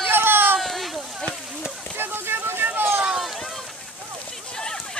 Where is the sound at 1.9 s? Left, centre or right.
Right.